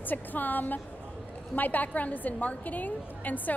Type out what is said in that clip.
To come. My background is in marketing, and so